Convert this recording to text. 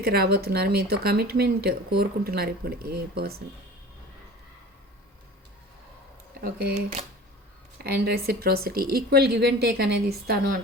రాబోతున్నారు, మీతో కమిట్మెంట్ కోరుకుంటున్నారు ఇప్పుడు ఈ person. Okay, and reciprocity, equal give and take అనేది ఇస్తాను.